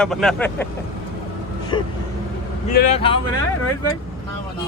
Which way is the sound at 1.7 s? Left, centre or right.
Centre.